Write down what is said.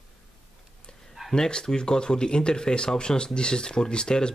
Next we've got for the interface options, this is for the status